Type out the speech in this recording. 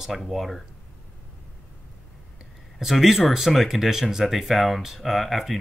Like water. And so these were some of the conditions that they found after,